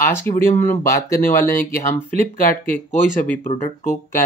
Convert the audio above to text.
आज की वीडियो में हम लोग बात करने वाले हैं कि हम फ्लिपकार्ट के कोई सा भी प्रोडक्ट को